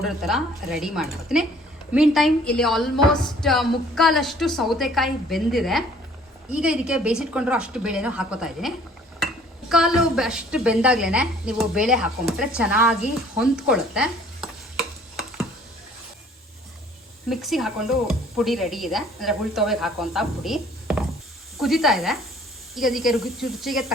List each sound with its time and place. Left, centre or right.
0.0 s a woman's voice: centre
13.4 s stir: centre
17.2 s a woman's voice: centre